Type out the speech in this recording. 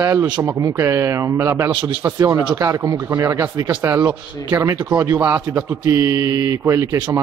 Insomma, comunque è una bella soddisfazione giocare comunque con i ragazzi di Castello, chiaramente coadiuvati da tutti quelli che insomma.